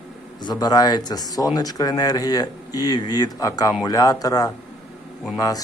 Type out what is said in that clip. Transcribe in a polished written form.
Забирається з сонечка енергія, і від акумулятора у нас.